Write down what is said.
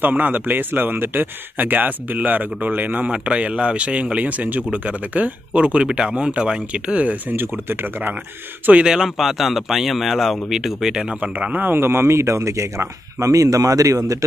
பார்த்தோம்னா அந்த பிளேஸில் வந்துட்டு கேஸ் பில்லாக இருக்கட்டும், இல்லைன்னா மற்ற எல்லா விஷயங்களையும் செஞ்சு கொடுக்கறதுக்கு ஒரு குறிப்பிட்ட அமௌண்ட்டை வாங்கிக்கிட்டு செஞ்சு கொடுத்துட்ருக்குறாங்க. ஸோ இதையெல்லாம் பார்த்து அந்த பையன் மேலே அவங்க வீட்டுக்கு போயிட்டு என்ன பண்ணுறான்னா, அவங்க மம்மிக்கிட்ட வந்து கேட்குறான், மம்மி இந்த மாதிரி வந்துட்டு